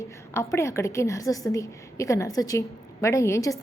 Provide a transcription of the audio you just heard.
అప్పుడే అక్కడికి నర్సు వస్తుంది. ఇక నర్సు వచ్చి, మేడం ఏం చేస్తున్నారు?